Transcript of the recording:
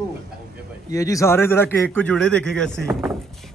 ये जी सारे जरा केक को जुड़े देखे कैसे।